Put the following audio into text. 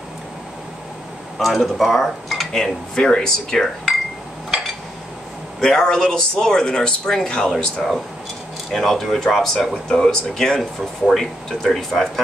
Onto the bar, and very secure. They are a little slower than our spring collars though, and I'll do a drop set with those, again from 40 to 35 pounds.